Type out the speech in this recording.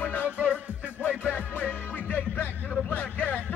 When I verse since way back when we date back to the black gas.